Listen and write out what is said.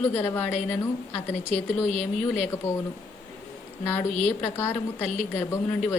గలవాడైనను అతని చేతిలో ఏమియూ లేకపోవును. నాడు ఏ ప్రకారము తల్లి గర్భము నుండి.